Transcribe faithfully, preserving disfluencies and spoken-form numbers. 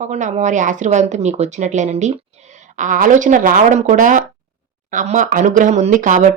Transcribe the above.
తప్పకుండా అమ్మవారి ఆశీర్వాదంతో మీకు వచ్చినట్లేనండి. ఆ ఆలోచన రావడం కూడా అమ్మ అనుగ్రహం ఉంది కాబట్టి.